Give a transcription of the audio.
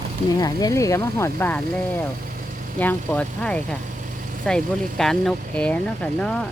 นี่ค่ะยายลี่ก็มาหอดบ้านแล้ว อย่างปลอดภัยค่ะ ใส่บริการนกแอร์เนาะค่ะเนาะ.